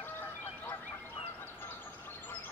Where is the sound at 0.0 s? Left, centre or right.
Left.